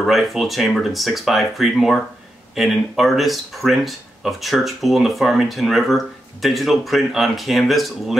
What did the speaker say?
Rifle chambered in 6.5 Creedmoor, and an artist's print of Church Pool in the Farmington River, digital print on canvas,